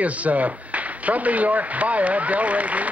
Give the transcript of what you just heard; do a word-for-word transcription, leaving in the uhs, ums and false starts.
Is uh, from New York via Delray Beach.